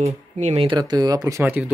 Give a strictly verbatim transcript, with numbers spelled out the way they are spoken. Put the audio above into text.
Mie mi-a intrat aproximativ.